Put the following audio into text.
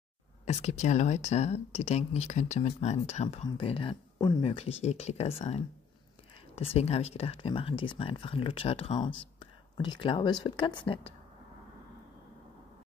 Es gibt ja Leute, die denken, ich könnte mit meinen Tamponbildern unmöglich ekliger sein. Deswegen habe ich gedacht, wir machen diesmal einfach einen Lutscher draus. Und ich glaube, es wird ganz nett.